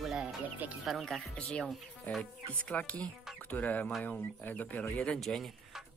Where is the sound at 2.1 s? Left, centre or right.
Left.